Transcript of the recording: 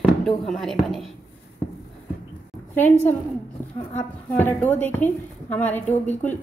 Dough हमारे बने। Friends, आप हमारा डो देखें, हमारे डो बिल्कुल